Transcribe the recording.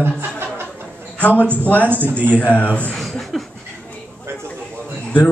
How much plastic do you have? There